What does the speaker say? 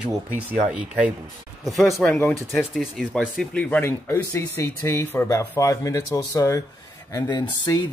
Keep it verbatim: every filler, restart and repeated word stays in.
P C I E cables. The first way I'm going to test this is by simply running O C C T for about five minutes or so, and then see